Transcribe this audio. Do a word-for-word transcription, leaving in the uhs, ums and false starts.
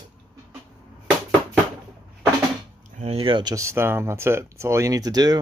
There you go. Just, um, that's it. That's all you need to do.